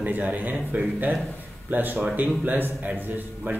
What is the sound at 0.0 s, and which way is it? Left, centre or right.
A man's voice, right.